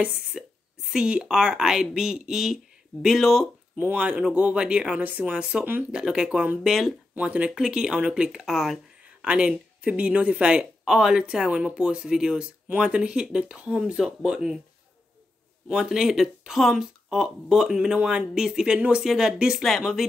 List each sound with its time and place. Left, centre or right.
0.3 s a woman's voice: centre
3.7 s speech: right
4.0 s speech: right; by 6.9 s centre
7.2 s speech: right
9.2 s speech: right
13.9 s speech: centre
15.7 s speech: centre
17.9 s speech: right
18.3 s speech: centre
18.8 s speech: right; by 20.1 s centre